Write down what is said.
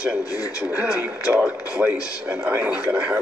Send you to a deep, dark place, and I am gonna have.